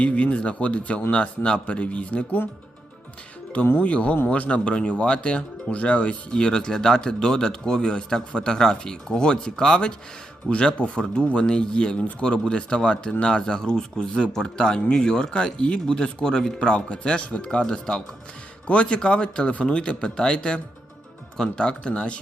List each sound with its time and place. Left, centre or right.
0.0 s speech: left
3.8 s speech: left
6.4 s speech: left
16.6 s speech: left
17.6 s speech: centre
18.7 s speech: left